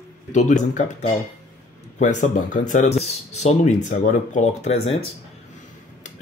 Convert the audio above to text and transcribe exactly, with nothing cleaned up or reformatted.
Todo fazendo capital com essa banca. Antes era só no índice, agora eu coloco trezentos.